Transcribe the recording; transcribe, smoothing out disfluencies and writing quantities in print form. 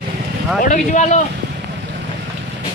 Photo खिंचवा लो।